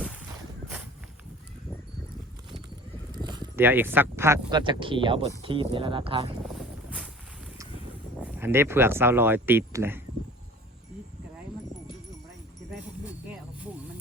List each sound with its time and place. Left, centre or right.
3.2 s speech: centre
8.2 s speech: centre